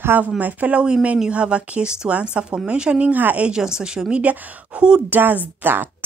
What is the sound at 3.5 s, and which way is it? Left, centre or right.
Speech, centre.